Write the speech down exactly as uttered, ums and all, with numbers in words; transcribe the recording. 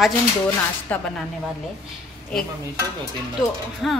आज हम दो नाश्ता बनाने वाले, एक हमेशा दो तीन तो हाँ।